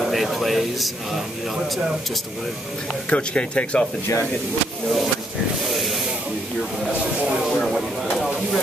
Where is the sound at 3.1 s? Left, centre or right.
Left.